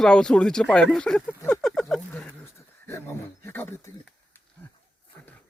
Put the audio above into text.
राव सोडून तिच्या पायात. राहून झालं व्यवस्थित. हे मामा, हे कापडे तिकडे.